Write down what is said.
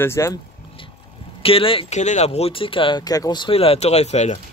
Deuxième. Quel est l'abruti qui a construit la tour Eiffel?